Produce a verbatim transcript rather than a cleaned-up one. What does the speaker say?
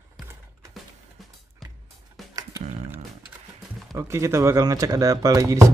Hmm. Oke, kita bakal ngecek ada apa lagi di